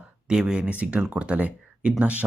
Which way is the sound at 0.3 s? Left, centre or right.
Centre.